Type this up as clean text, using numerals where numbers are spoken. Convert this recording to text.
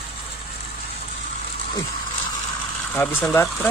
Wih, kehabisan baterai.